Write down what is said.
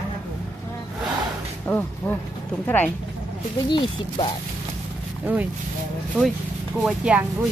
โอ้โหถุงเท่าไหร่ ถุงละ20 บาท อุ้ย อุ้ยกลัวจังอุ้ย